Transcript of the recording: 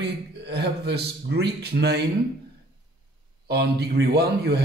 We have this Greek name. On degree 1 you